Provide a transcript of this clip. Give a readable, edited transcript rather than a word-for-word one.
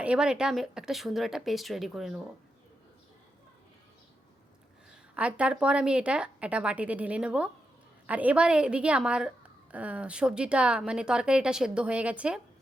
এবার এটা আমি একটা সুন্দর একটা পেস্ট রেডি করে নেব। আর তারপর আমি এটা একটা বাটিতে ঢেলে নেব। আর এবার এদিকে আমার সবজিটা মানে তরকারিটা সেদ্ধ হয়ে গেছে।